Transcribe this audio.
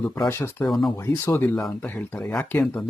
ಪ್ರಾಶಸ್ತ್ಯವನ್ನು ವಹಿಸೋದಿಲ್ಲ ಅಂತ ಹೇಳ್ತಾರೆ. ಯಾಕೆ ಅಂತಂದ್ರೆ.